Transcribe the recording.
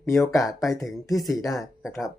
มีโอกาสไปถึงที่ 4 ได้นะครับ